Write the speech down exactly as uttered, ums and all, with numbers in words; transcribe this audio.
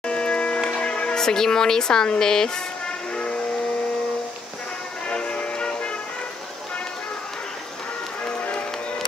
杉森さんです。